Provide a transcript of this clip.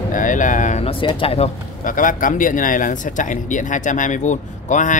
Đấy là nó sẽ chạy thôi. Và các bác cắm điện như này là nó sẽ chạy này, điện 220V. Có hai.